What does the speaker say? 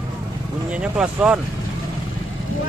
Bunyinyo klakson.